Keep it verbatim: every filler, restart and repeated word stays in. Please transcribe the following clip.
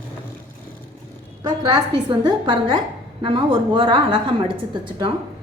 இப்போ cross piece வந்து பாருங்கள், நம்ம ஒரு ஓரம் அழகாக மடித்து தைச்சிட்டோம்.